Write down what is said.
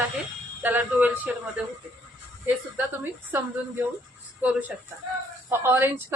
आहे, त्याला डुएल शेडमध्ये होते. हे सुद्धा तुम्ही समजून घेऊन करू शकता. ऑरेंज.